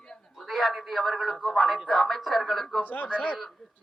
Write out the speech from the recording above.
உதயநிதி அவர்களுக்கும் அனைத்து அமைச்சர்களுக்கும் முதலில்.